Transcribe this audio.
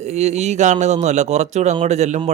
ഈ കാണുന്നതൊന്നുമല്ല, കുറച്ചുകൂടെ അങ്ങോട്ട് ചെല്ലുമ്പോൾ.